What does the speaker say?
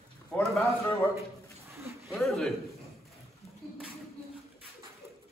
Foreign ambassador, where is he?